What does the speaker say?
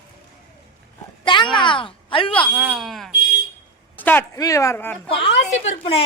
தேங்காய் அல்வா. ஸ்டார்ட். இல்லை, வார வார. பாசி பருப்புனே.